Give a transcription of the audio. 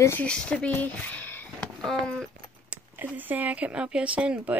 This used to be, the thing I kept my LPS in, but